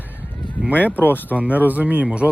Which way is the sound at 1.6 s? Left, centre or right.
Right.